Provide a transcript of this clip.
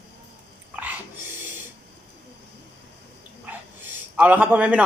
เอาละครับพ่อแม่พี่น้อง